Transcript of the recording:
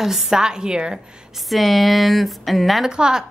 I've sat here since 9 o'clock.